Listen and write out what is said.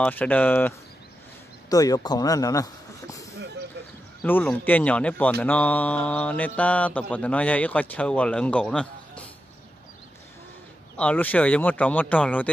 Sẽ đờ tôi có khổng nó nè lú lồng tiền nhỏ này bọn nó nè ta tập bọn nó ra ít có chơi vào lần cổ nè. À lúc sau giờ mua trò lú.